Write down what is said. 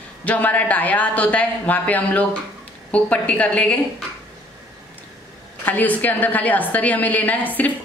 जो हमारा दायां हाथ होता है वहां पे हम लोग हुक पट्टी कर लेंगे। खाली उसके अंदर खाली अस्तर ही हमें लेना है, सिर्फ।